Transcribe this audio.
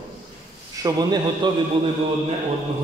Що вони готові були би одне одного.